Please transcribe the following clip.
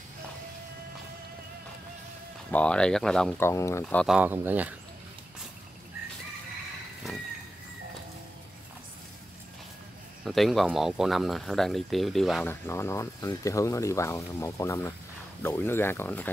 Bò ở đây rất là đông, con to to không cả nhà. Nó tiến vào mộ cô Năm nè, nó đang đi vào nè, nó cái hướng nó đi vào mộ cô Năm nè, đuổi nó ra còn cả.